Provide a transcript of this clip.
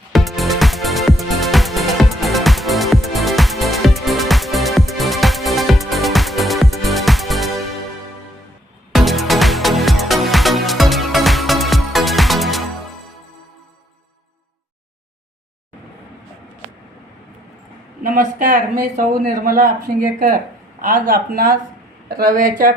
नमस्कार, मी सौ निर्मला अपशिंगेकर. आज आपणास रव्याच्या.